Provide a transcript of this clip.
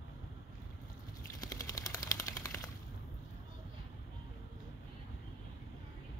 (no speech)